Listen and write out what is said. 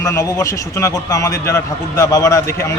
আমরা নববর্ষের সূচনা করতাম, আমাদের যারা ঠাকুরদা বাবারা দেখে আমরা।